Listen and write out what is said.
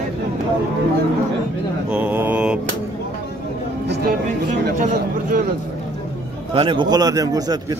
Hop. 4000 so'm uchalasi bir joyda. Qani buqalarni ham ko'rsatib.